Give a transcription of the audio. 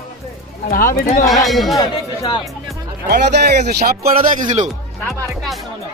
কয়টা দেখা গেছে সাপ? কয়টা দেখা গেছিল?